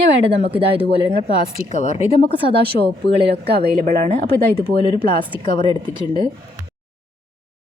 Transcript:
വേണ്ടത് നമുക്കിതാ ഇതുപോലെ പ്ലാസ്റ്റിക് കവർ. ഇത് നമുക്ക് സാധാ ഷോപ്പുകളിലൊക്കെ അവൈലബിൾ ആണ്. അപ്പോൾ ഇതാ ഇതുപോലൊരു പ്ലാസ്റ്റിക് കവർ എടുത്തിട്ടുണ്ട്.